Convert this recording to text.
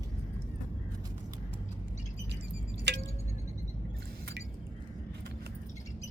(no speech)